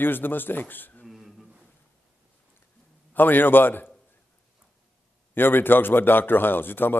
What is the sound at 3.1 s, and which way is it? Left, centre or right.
Speech, left.